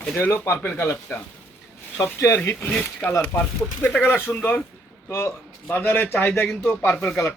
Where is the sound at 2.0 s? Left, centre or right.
Left.